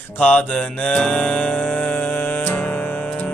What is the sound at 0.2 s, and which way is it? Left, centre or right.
Mantra, left.